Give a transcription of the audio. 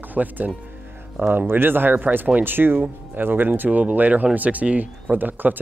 Clifton. It is a higher price point shoe, as we'll get into a little bit later, 160 for the Clifton.